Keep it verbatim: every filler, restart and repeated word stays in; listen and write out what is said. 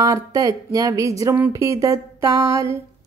ആർത്തജ്ഞ വിജൃംഭിതത്താൽ.